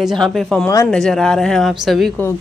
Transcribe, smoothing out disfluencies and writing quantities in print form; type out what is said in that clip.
जहाँ पे फमान नजर आ रहे हैं आप सभी को।